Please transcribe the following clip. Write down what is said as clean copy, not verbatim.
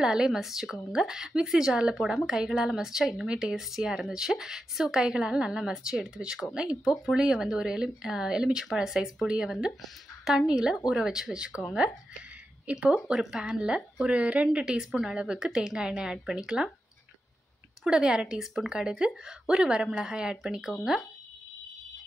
கைகளாலே மசிச்சுக்கோங்க. Mixie ஜாரில் போடாமல் கைகளால் மசிச்சா இன்னுமே டேஸ்டியாக இருந்துச்சு. ஸோ கைகளால் நல்லா மசிச்சு எடுத்து வச்சுக்கோங்க. இப்போது புளியை வந்து ஒரு எலுமிச்சைப்பழ சைஸ் புளியை வந்து தண்ணியில் ஊற வச்சு வச்சுக்கோங்க. இப்போது ஒரு பேனில் ஒரு 2 டீஸ்பூன் அளவுக்கு தேங்காய் எண்ணெய் ஆட் பண்ணிக்கலாம். கூடவே 1/2 டீஸ்பூன் கடுகு, ஒரு வரமிளகாய் ஆட் பண்ணிக்கோங்க.